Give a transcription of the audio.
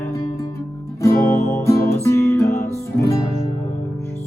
Do, do, si, la, sol majör.